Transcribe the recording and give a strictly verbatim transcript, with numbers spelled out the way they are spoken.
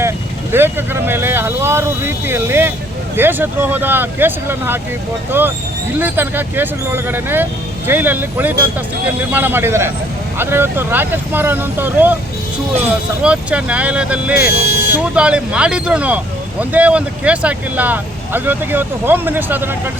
ಲೇಖಕರ ಮೇಲೆ ಹಲವಾರು ರೀತಿಯಲ್ಲಿ ದೇಶದ್ರೋಹದ ಕೇಸುಗಳನ್ನು ಹಾಕಿ ಕೊಟ್ಟು ಇಲ್ಲಿ ತನಕ ಕೇಸುಗಳೊಳಗಡೆನೆ ಜೈಲಲ್ಲಿ ಕೊಳಿತಂಥ ಸ್ಥಿತಿಯನ್ನು ನಿರ್ಮಾಣ ಮಾಡಿದ್ದಾರೆ. ಆದರೆ ಇವತ್ತು ರಾಕೇಶ್ ಕುಮಾರ್ ಅನ್ನುವಂಥವ್ರು ಶೂ ಸರ್ವೋಚ್ಚ ನ್ಯಾಯಾಲಯದಲ್ಲಿ ಶೂ ದಾಳಿ ಮಾಡಿದ್ರು ಒಂದೇ ಒಂದು ಕೇಸ್ ಹಾಕಿಲ್ಲ. ಅದ್ರ ಜೊತೆಗೆ ಇವತ್ತು ಹೋಮ್ ಮಿನಿಸ್ಟರ್ ಅದನ್ನು ಖಂಡಿಸಿ.